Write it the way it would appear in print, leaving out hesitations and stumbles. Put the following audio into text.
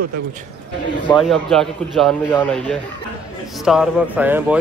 होता कुछ भाई। अब जाके कुछ जान में जान आई है। स्टारबक्स आए हैं बॉय।